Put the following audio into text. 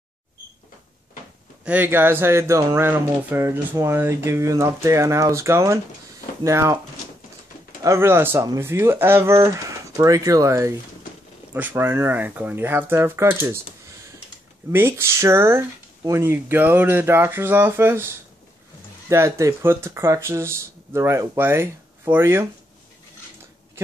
Hey guys, how you doing? Random Wolf here. Just wanted to give you an update on how it's going. Now, I realized something. If you ever break your leg or sprain your ankle and you have to have crutches, make sure when you go to the doctor's office that they put the crutches the right way for you.